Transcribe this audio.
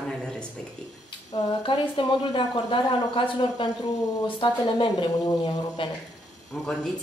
Respective. Care este modul de acordare a alocațiilor pentru statele membre Uniunii Europene? În condiții